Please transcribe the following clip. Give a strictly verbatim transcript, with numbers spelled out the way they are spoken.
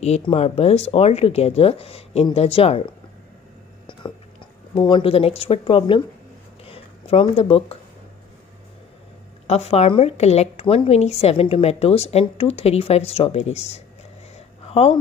Eight marbles all together in the jar. Move on to the next word problem from the book. A farmer collect one twenty-seven tomatoes and two thirty-five strawberries. How